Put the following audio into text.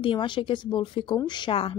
Eu achei que esse bolo ficou um charme.